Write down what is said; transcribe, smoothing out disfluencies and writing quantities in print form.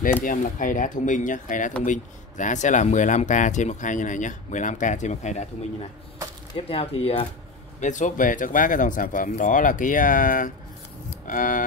Lên cho em là khay đá thông minh nhá, khay đá thông minh giá sẽ là 15k trên một khay như này nhá, 15k trên một khay đá thông minh như này. Tiếp theo thì bên shop về cho các bác cái dòng sản phẩm đó là cái.